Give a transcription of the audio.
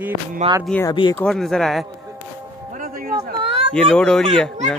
मार दिए, अभी एक और नज़र आया है, ये लोड हो रही है।